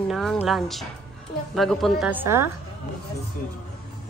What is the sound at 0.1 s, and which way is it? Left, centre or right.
A child's voice, centre.